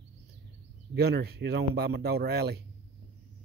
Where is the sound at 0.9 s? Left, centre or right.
Right.